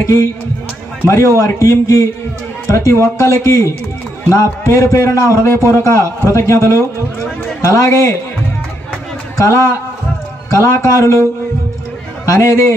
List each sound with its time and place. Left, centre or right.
1.0 s a man's voice: left
5.1 s a man's voice: left
9.4 s a man's voice: left
12.3 s a man's voice: left